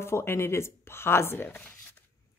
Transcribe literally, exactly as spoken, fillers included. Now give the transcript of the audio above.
And it is positive.